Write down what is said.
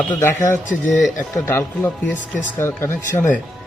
তাতে দেখা যাচ্ছে যে একটা ডালখোলা পিএসকেএস কানেকশনে।